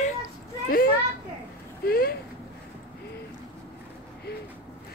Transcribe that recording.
Let's play soccer.